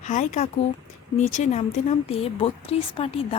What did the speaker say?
High কাকু, নিচে নামতে নামতে 32 পাটি।